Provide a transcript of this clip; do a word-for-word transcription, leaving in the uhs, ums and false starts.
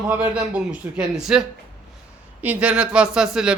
Haber'den bulmuştur kendisi. İnternet vasıtasıyla.